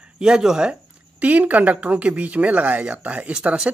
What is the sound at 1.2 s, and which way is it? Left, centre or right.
Speech, right.